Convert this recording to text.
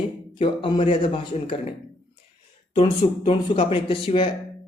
किंवा अमर्यादा भाषण करणे. तोंडसुख. तोंडसुख आपण एकतर शिव्या.